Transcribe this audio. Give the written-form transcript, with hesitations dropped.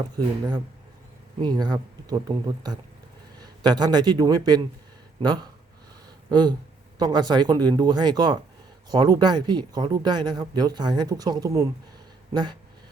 คืนนะครับ นี่นะครับ ตัวตรงตัวตัด แต่ท่านใดที่ดูไม่เป็นเนาะ เออ ต้องอาศัยคนอื่นดูให้ก็ขอรูปได้พี่ขอรูปได้นะครับ เดี๋ยวถ่ายให้ทุกซอกทุกมุม นะ